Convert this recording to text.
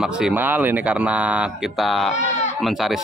Maksimal ini karena kita mencari.